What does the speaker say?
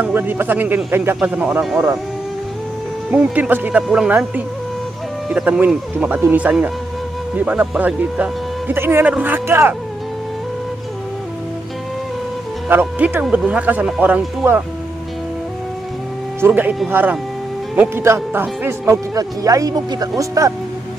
Udah dipasangin kain kafan sama orang-orang. Mungkin pas kita pulang nanti, kita temuin cuma batu nisannya. Gimana perasaan kita? Kita ini anak durhaka. Kalau kita udah durhaka sama orang tua, surga itu haram. Mau kita tahfiz, mau kita kiai, mau kita ustadz.